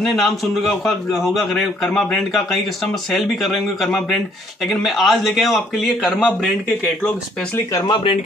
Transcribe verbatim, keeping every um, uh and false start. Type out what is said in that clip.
ने नाम सुन रखा होगा कर्मा ब्रांड का, कई कस्टमर सेल भी कर रहे होंगे कर्मा ब्रांड, लेकिन मैं आज लेके आया हूँ आपके लिए कर्मा ब्रांड के catalogue, specially Karma brand.